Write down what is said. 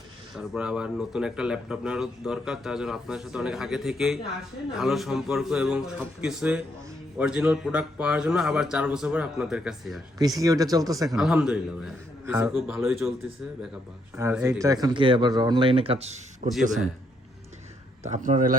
তারপর আবার নতুন একটা ল্যাপটপ নেওয়ার দরকার, তার জন্য আপনার সাথে অনেক আগে থেকেই ভালো সম্পর্ক এবং সবকিছু অরিজিনাল প্রোডাক্ট পাওয়ার জন্য আবার 4 বছর পর আপনাদের কাছেই আসা। পিসি কি ওইটা চলতেছে এখন? আলহামদুলিল্লাহ ভাইয়া, পিসি খুব ভালোই চলতেছে, ব্যাকআপ। আর এইটা এখন কি আবার অনলাইনে কাজ করতেছেন? তো আপনার এলাকা।